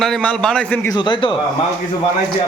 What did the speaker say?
মাল বানাইছেন কিছু, তাই তো? মাল কিছু বানাইছি।